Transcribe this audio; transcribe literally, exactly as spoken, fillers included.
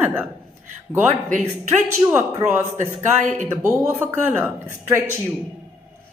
Another. God will stretch you across the sky in the bow of a color. Stretch you.